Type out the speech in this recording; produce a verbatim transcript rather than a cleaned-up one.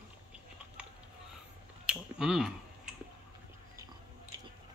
Mmm.